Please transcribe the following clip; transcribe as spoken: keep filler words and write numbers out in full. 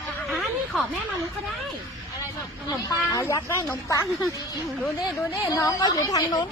อ่านี่ขอแม่มาลุก็ได้ ขนมปัง เอาอยากได้ขนมปัง ดูนี่ดูนี่น้องก็อยู่ทางโน้น.